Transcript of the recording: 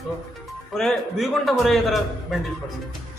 তো পরে 2 ঘন্টা পরে তারা ব্যান্ডেজ করছে।